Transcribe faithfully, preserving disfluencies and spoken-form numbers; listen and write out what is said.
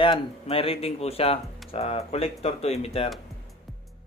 Ayan, may reading po siya sa collector to emitter.